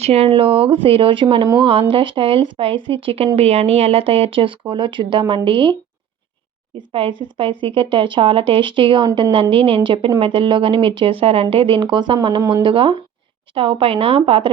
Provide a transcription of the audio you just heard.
లోగ్స్ ఈరోజు మనము Andhra style spicy chicken biryani ఎలా తయారు చేసుకోవాలో చూద్దామండి. ఈ స్పైసీగా చాలా టేస్టీగా ఉంటుందండి. నేను చెప్పిన మెథడ్లో కానీ మీరు చేశారంటే. దీనికోసం మనం ముందుగా స్టవ్ పైన పాత్ర.